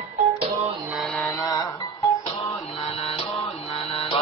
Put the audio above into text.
Oh, na na na. Oh, na na, oh, na na.